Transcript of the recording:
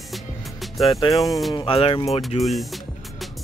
So ito yung alarm module.